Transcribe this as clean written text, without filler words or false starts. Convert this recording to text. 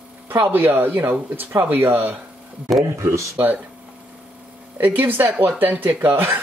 Probably, you know, it's probably bum piss, but it gives that authentic,